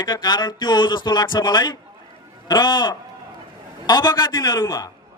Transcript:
कारण त्यो हो जस्तो लाग्छ मलाई। र अबका दिनहरूमा।